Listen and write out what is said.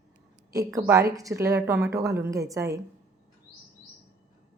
एक बारीक चिरलेला टोमॅटो घालून घ्यायचा आहे.